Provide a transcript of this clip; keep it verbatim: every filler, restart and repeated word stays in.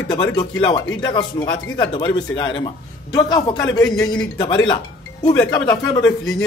Dabari dɔ k'i la wa, i da ka sunɔgɔ, a tigi ka dabari bɛ segin a yɛrɛ ma. Dɔ k'a fɔ k'ale bɛ ɲɛɲini dabari la, ou bien k'a bɛ taa fɛn dɔ de fili ɲɛ.